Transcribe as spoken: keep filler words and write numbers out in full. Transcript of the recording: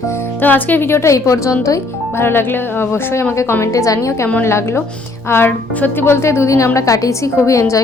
তো আজকের ভিডিওটা এই পর্যন্তই। ভালো লাগলে অবশ্যই আমাকে কমেন্টে জানিও কেমন লাগলো। আর সত্যি বলতে দুদিন আমরা কাটিয়েছি, খুবই এনজয়।